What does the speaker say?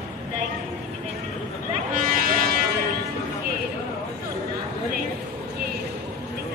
దయచేసి వినండి. రైలు నంబర్ 17027.